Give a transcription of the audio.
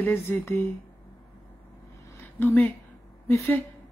Les aider. Non, mais fais.